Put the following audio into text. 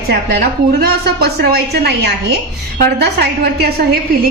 आपल्याला पूर्ण असं पसरवायचं नाही आहे, अर्धा साईडवरती असं हे फिलिंग.